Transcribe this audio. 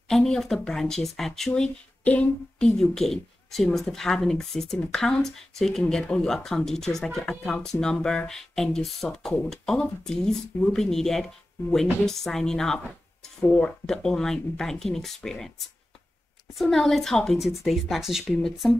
Any of the branches actually in the UK. So you must have had an existing account so you can get all your account details like your account number and your sort code. All of these will be needed when you're signing up for the online banking experience. So now let's hop into today's tax shopping with some